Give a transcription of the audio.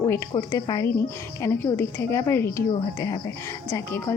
Wait করতে পারিনি, কেন কি ওদিক থেকে আবার রেডিও হতে হবে। যাকে।